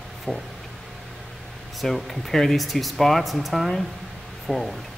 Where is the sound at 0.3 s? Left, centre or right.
Left.